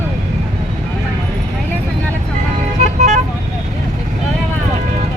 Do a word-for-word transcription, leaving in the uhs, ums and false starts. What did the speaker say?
మహిళా సంఘాలకు సంబంధించి గౌరవ.